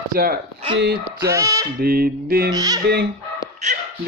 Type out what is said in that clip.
Cicak-cicak di dinding.